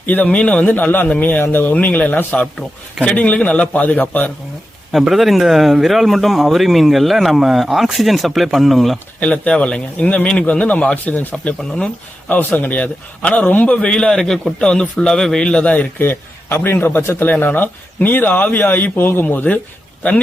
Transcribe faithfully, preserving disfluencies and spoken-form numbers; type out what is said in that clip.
இதை மீனை வந்து நல்லா அந்த மீன் அந்த உண்ணிங்களை எல்லாம் சாப்பிட்ரும். செடிங்களுக்கு நல்லா பாதுகாப்பா இருக்குங்க. பிரதர், இந்த விரால் மற்றும் அவுரி மீன்கள்ல நம்ம ஆக்சிஜன் சப்ளை பண்ணுங்களா? இல்ல, தேவையில்லைங்க. இந்த மீனுக்கு வந்து நம்ம ஆக்சிஜன் சப்ளை பண்ணணும்னு அவசியம் கிடையாது. ஆனா ரொம்ப வெயிலா இருக்கு, குட்டை வந்து ஃபுல்லாவே வெயில்ல தான் இருக்கு அப்படின்ற பட்சத்துல என்னன்னா, நீர் ஆவியாகி போகும்போது தண்ணி.